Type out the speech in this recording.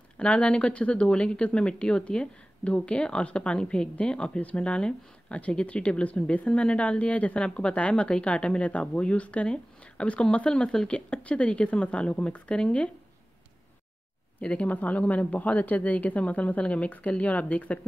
अनारदाने को अच्छे से धो लें क्योंकि उसमें मिट्टी होती है, धो के और उसका पानी फेंक दें और फिर इसमें डालें। अच्छा, ये 3 टेबल स्पून बेसन मैंने डाल दिया है। जैसे मैंने आपको बताया मकई का आटा मिले तो आप वो यूज़ करें। अब इसको मसल मसल के अच्छे तरीके से मसालों को मिक्स करेंगे। ये देखें मसालों को मैंने बहुत अच्छे तरीके से मसल मसल के मिक्स कर लिया और आप देख सकते हैं।